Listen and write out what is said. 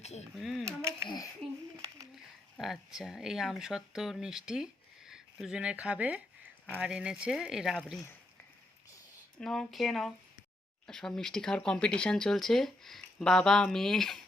হুম। আচ্ছা, এই আমসত্ত্বর মিষ্টি দুজনে খাবে, আর এনেছে এই রাবড়ি। নাও, খেয়ে নাও। সব মিষ্টি খাওয়ার কম্পিটিশান চলছে, বাবা মেয়ে।